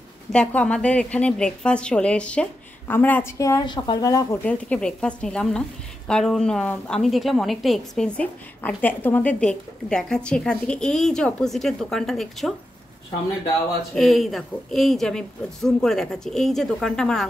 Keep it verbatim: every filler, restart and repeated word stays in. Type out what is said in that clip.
দেখো আমাদের এখানে ব্রেকফাস্ট চলে এসছে। আমরা আজকে আর সকালবেলা হোটেল থেকে ব্রেকফাস্ট নিলাম না, কারণ আমি দেখলাম অনেকটা এক্সপেন্সিভ। আর তোমাদের দেখাচ্ছি এখান থেকে, এই যে অপোজিটের দোকানটা দেখছো, সামনে ডাব আছে, এই দেখো, এই যে আমি জুম করে দেখাচ্ছি, এই যে দোকানটা আমার।